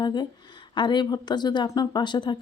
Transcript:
লাগে। আর এই ভর্তা যদি আপনার পাশে থাকে।